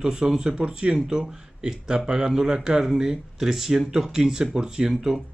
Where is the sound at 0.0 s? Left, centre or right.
Centre.